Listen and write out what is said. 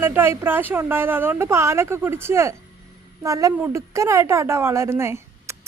കേട്ടോ ഇപ്രാവശ്യം ഉണ്ടായത്. അതുകൊണ്ട് പാലൊക്കെ കുടിച്ച് നല്ല മുടുക്കനായിട്ടാട്ടോ വളരുന്നേ.